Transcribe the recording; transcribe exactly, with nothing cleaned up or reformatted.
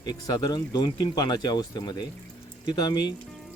एक साधारण दोन तीन पानाच्या अवस्थेमध्ये तिथं आम्ही.